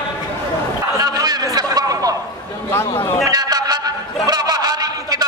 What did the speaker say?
Nazwir Kesbangpol menyatakan berapa hari kita